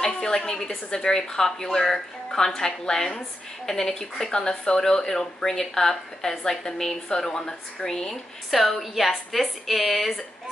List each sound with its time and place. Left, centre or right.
0.0 s a sound: centre
0.8 s speech: centre
8.5 s a woman's voice: centre